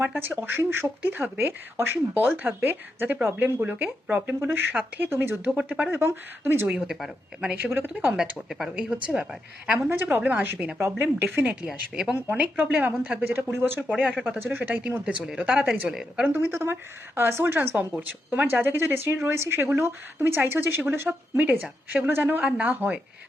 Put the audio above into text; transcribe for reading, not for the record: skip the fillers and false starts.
কাছে অসীম শক্তি থাকবে, অসীম বল থাকবে, যাতে প্রবলেমগুলোর সাথে তুমি যুদ্ধ করতে পারো এবং তুমি জয়ী হতে পারো, মানে সেগুলোকে তুমি কমব্যাট করতে পারো। এই হচ্ছে ব্যাপার। এমন নয় যে প্রবলেম আসবে না, প্রবলেম ডেফিনেটলি আসবে এবং অনেক প্রবলেম এমন থাকবে যেটা 20 বছর পরে আসার কথা ছিল, সেটা ইতিমধ্যে চলে এলো, তাড়াতাড়ি চলে এলো। কারণ তুমি তো তোমার সোল ট্রান্সফর্ম করছো। তোমার যা যা কিছু ডেস্টিনি রয়েছে সেগুলো তুমি চাইছো যে সেগুলো সব মিটে যাক, সেগুলো যেন আর না হয়।